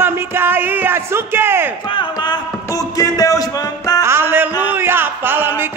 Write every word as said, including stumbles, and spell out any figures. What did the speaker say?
Micaías, o quê? Fala o que Deus manda. Aleluia! Fala, Micaías.